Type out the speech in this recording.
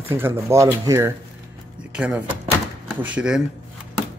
I think on the bottom here, you kind of push it in.